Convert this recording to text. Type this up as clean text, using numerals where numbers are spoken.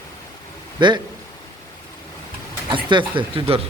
দে। আস্তে আস্তে, তুই ধর।